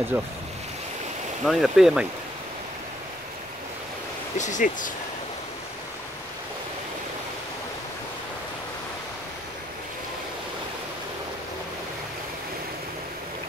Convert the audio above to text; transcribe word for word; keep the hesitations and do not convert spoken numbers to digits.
Off. And I need a beer, mate. This is it.